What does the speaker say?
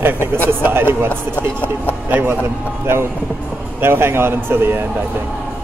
Don't think the society wants to teach you. They want them. They'll hang on until the end, I think.